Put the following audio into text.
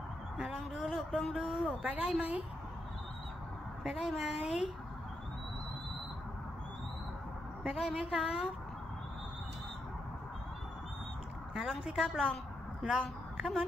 ลองดูลูกลองดูไปได้ไหม ไปได้ไหม ไปได้ไหมครับ ลองสิครับลอง Come on.